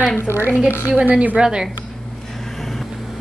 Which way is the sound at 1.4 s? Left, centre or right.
Right.